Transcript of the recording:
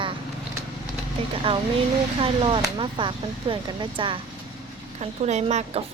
เอก็เอาเมนูคลายร้อนมาฝากเพื่อนๆกันนะจ้า คันผู้ใดมักก็